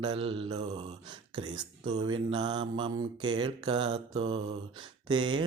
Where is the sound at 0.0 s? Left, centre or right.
Centre.